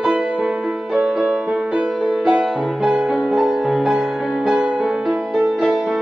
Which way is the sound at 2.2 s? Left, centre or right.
Centre.